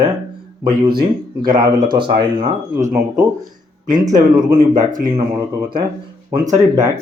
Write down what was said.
By using gravel ಅಥವಾ ಸಾಯಿಲ್ನ use ಮಾಡಿಬಿಟ್ಟು plinth ಲೆವೆಲ್ವರೆಗೂ ನೀವು ಬ್ಯಾಕ್ ಫಿಲ್ಲಿಂಗ್ನ ಮಾಡಬೇಕಾಗುತ್ತೆ. ಒಂದ್ಸರಿ ಬ್ಯಾಕ್.